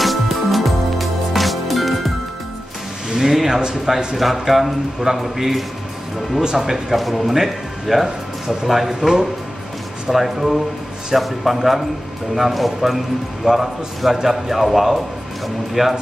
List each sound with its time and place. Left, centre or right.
0.0 s music: centre
3.1 s a sound: centre
4.2 s a man's voice: centre
9.0 s speech: centre
10.0 s a man's voice: centre